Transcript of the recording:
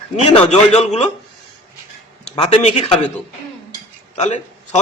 নিয়ে নাও জলগুলো, ভাতে মেখে খাবে তো। তাহলে।